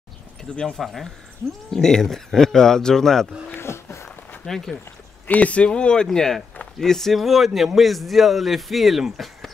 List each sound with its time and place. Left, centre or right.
0.4 s speech: centre
0.7 s a man's voice: centre
3.6 s a sound: left
4.5 s speech: centre
5.2 s a man's voice: left; by 9.5 s centre